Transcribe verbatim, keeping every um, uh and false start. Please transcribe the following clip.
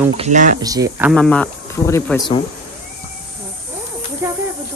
Donc là, j'ai Amama pour les poissons.